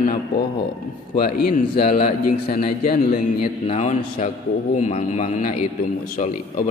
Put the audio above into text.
Poho. Wa in zala jeung sanajan leungit naon syakuhu mangmangna itu musolli.